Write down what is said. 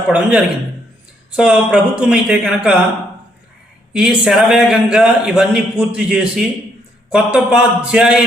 చెప్పడం జరిగింది. సో ప్రభుత్వం అయితే కనుక ఈ శరవేగంగా ఇవన్నీ పూర్తి చేసి కొత్త ఉపాధ్యాయ.